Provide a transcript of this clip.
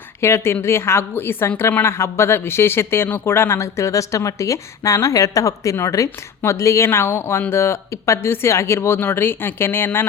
ಹೇಳ್ತೀನಿ ರೀ. ಹಾಗೂ ಈ ಸಂಕ್ರಮಣ ಹಬ್ಬದ ವಿಶೇಷತೆಯನ್ನು ಕೂಡ ನನಗೆ ತಿಳಿದಷ್ಟು ಮಟ್ಟಿಗೆ ನಾನು ಹೇಳ್ತಾ ಹೋಗ್ತೀನಿ ನೋಡಿರಿ. ಮೊದಲಿಗೆ ನಾವು ಒಂದು 20 ದಿವಸ ಆಗಿರ್ಬೋದು ನೋಡಿರಿ ಕೆನೆಯನ್ನು.